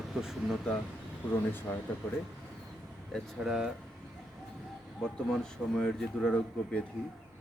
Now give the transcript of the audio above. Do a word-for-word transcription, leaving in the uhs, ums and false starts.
রক্তশূন্যতা পূরণে সহায়তা করে। এছাড়া বর্তমান সময়ের যে দুরারোগ্য ব্যাধি।